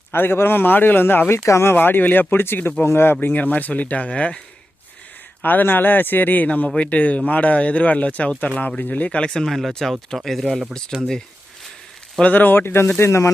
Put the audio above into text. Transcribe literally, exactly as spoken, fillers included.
அதுக்கப்புறமா மாடுகளை வந்து அவிழ்க்காமல் வாடி வழியாக பிடிச்சிக்கிட்டு போங்க அப்படிங்கிற மாதிரி சொல்லிட்டாங்க. அதனால் சரி நம்ம போயிட்டு மாடை எதிர்வாடில் வச்சு அவுத்தரலாம் அப்படின்னு சொல்லி கலெக்ஷன் மேனில் வச்சு அவுத்துட்டோம். எதிர்வாடில் பிடிச்சிட்டு வந்து இவ்வளோ தூரம் ஓட்டிகிட்டு வந்துட்டு இந்த மண்.